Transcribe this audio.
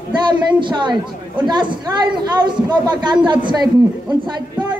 Der Menschheit. Und das rein aus Propagandazwecken. Und seit